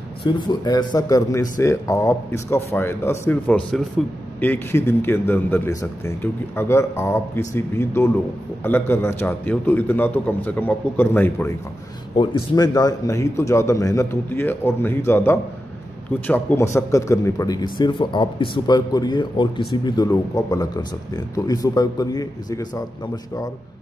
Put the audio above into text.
सिर्फ ऐसा करने से आप इसका फ़ायदा सिर्फ और सिर्फ एक ही दिन के अंदर अंदर ले सकते हैं, क्योंकि अगर आप किसी भी दो लोगों को अलग करना चाहते हो तो इतना तो कम से कम आपको करना ही पड़ेगा। और इसमें नहीं तो ज़्यादा मेहनत होती है और नहीं ज़्यादा कुछ आपको मशक्क़त करनी पड़ेगी। सिर्फ आप इस उपाय को करिए और किसी भी दो लोगों को आप अलग कर सकते हैं। तो इस उपाय को करिए। इसी के साथ नमस्कार।